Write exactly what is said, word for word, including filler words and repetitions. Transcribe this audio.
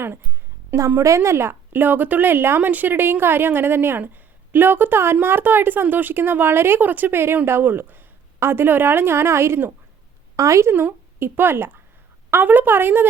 നമ്മുടെ എന്നല്ല, ലോകത്തുള്ള എല്ലാ മനുഷ്യരുടെയും കാര്യം അങ്ങനെ തന്നെയാണ്. ലോകത്ത് ആത്മാർത്ഥമായിട്ട് സന്തോഷിക്കുന്ന വളരെ കുറച്ച് പേരേ ഉണ്ടാവുള്ളൂ. അതിലൊരാൾ ഞാനായിരുന്നു. ആയിരുന്നു, ഇപ്പോൾ അല്ല. അവൾ പറയുന്നത്.